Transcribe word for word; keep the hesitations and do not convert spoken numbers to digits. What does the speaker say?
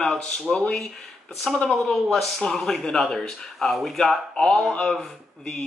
Out slowly, but some of them a little less slowly than others. Uh, we got all of the